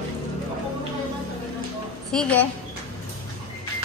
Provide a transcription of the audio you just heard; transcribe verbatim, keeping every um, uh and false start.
Sige.